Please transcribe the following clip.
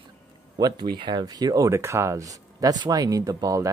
What do we have here? Oh, the cars. That's why I need the ball.